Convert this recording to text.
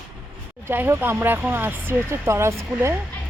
যাই হোক, আমরা এখন আসছি হচ্ছে তরা স্কুলে।